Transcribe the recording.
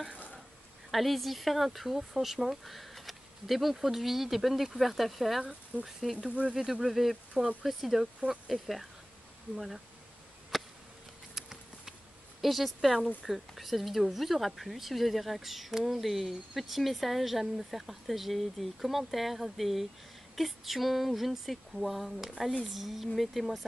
Allez-y faire un tour, franchement. Des bons produits, des bonnes découvertes à faire. Donc c'est www.prestidoc.fr. Voilà. Et j'espère donc que cette vidéo vous aura plu. Si vous avez des réactions, des petits messages à me faire partager, des commentaires, des questions, je ne sais quoi, allez-y, mettez-moi ça.